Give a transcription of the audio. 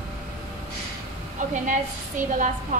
Okay, let's see the last part.